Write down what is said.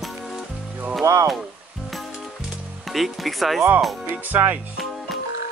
Wow. Big, big size. Wow, big size.